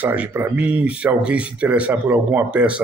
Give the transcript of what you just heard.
Mensagem para mim, se alguém se interessar por alguma peça.